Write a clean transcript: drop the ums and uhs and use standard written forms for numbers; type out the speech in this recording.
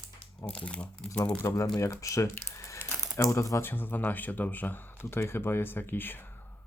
O kurwa, znowu problemy jak przy Euro 2012, dobrze. Tutaj chyba jest jakiś.